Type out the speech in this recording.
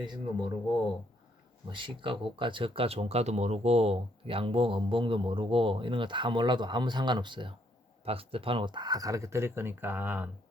식도 모르고 뭐 시가, 고가, 저가, 종가도 모르고 양봉, 음봉도 모르고 이런 거 다 몰라도 아무 상관없어요. 박스테판하고 다 가르쳐 드릴 거니까.